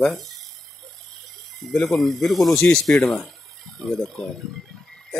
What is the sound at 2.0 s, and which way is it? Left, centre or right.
Speech, centre.